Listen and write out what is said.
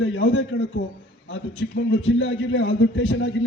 ಯಾವುದೇ ಕಾರಣಕ್ಕೂ ಅದು ಚಿಕ್ಕಮಗಳೂರು ಜಿಲ್ಲೆ ಆಗಿರಲಿ, ಅದು ಸ್ಟೇಷನ್ ಆಗಿರಲಿ.